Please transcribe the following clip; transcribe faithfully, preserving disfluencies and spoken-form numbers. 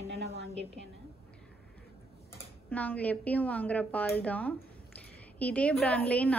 என்னென்ன வாங்கியிருக்கேன்னு. நாங்கள் எப்பயும் வாங்குகிற பால் தான். இதே பிராண்ட்லேயே.